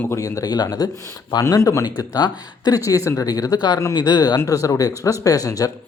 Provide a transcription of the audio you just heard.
கிளம்பக்கூடிய இந்த ரயிலானது 12 மணிக்கு தான் திருச்சியை சென்றடைகிறது. காரணம் இது unreserved express passenger.